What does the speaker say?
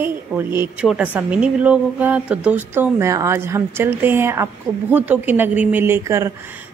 और ये एक छोटा सा मिनी व्लॉग होगा। तो दोस्तों मैं आज हम चलते हैं आपको भूतों की नगरी में लेकर।